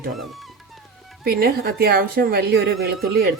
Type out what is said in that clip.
പിന്നെ അത്യാവശ്യം വലിയൊരു വെളുത്തുള്ളി.